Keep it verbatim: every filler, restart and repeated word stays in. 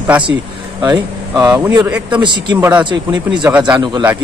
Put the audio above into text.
वासी है, उनीहरू एकदमै सिक्किमबाट चाहिँ कुनै पनि जग्गा जानुको लागि।